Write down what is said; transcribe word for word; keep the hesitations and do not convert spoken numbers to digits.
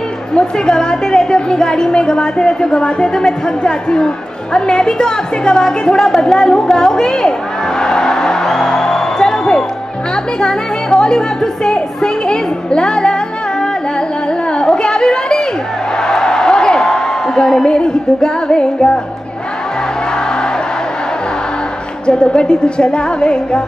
मुझसे गवाते रहते हो अपनी गाड़ी में, गवाते रहते हो, गवाते रहते हो, मैं थक जाती हूँ। अब मैं भी तो आपसे गवा के थोड़ा बदला लूँ, गाओगे? चलो फिर आपने गाना है। All you have to say sing is la la la la la la. Okay, are you ready? Okay. गाने मेरे ही तू गावेगा जदों गड्डी तू चलावेगा।